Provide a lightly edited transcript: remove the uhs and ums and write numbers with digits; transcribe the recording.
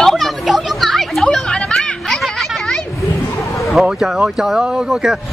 Chủ đâu, chủ vô ngồi, chủ vô ngồi nè má. Ôi trời ơi, trời ơi, coi kìa.